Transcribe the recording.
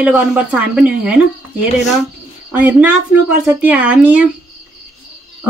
गर्नुपर्छ हामी पनि हैन, हेरेर अनि नाच्नुपर्छ त्यहाँ हामी।